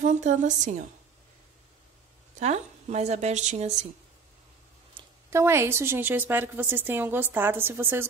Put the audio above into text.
Levantando assim, ó. Tá? Mais abertinho assim. Então é isso, gente. Eu espero que vocês tenham gostado. Se vocês